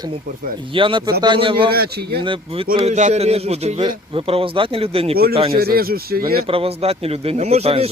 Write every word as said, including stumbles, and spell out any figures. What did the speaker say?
Портфелі? Я на питання вам Заборонені речі є? не відповідати не буду. Ви, Режуще є? ви правоздатні людині Колюще, питання задаєте? Ви режуще є? не правоздатні людині питання. А може ви